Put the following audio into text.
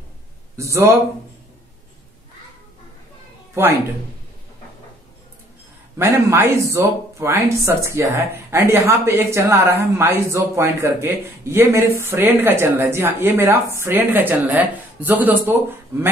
Job point, मैंने my job point search किया है एंड यहाँ पे एक चैनल आ रहा है my job point करके। ये मेरे फ्रेंड का चैनल है। जी हाँ, ये मेरा फ्रेंड का चैनल है जो कि दोस्तों।